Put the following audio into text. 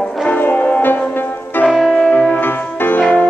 (no speech)